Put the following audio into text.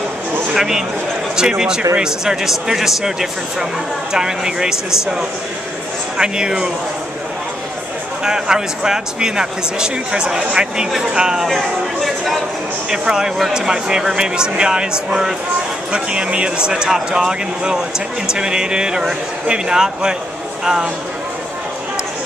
I mean, championship races are just so different from Diamond League races. So I knew I was glad to be in that position because I think it probably worked in my favor. Maybe some guys were looking at me as the top dog and a little intimidated, or maybe not, but.